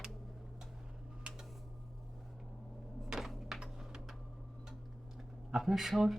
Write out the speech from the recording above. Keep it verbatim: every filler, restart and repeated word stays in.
আপনার শহর।